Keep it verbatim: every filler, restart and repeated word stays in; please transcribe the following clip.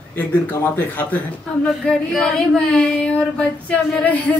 एक दिन कमाते खाते हैं। हम लोग गरीब आदमी हैं और बच्चा मेरे।